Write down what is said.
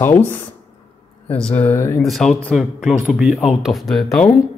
South, as in the south, close to be out of the town.